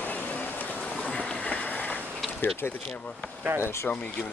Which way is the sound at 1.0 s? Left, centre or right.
Centre.